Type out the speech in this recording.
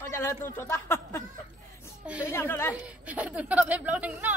Ua cas lawv tus tshuav tau. Tus no peb plaub leeg noj.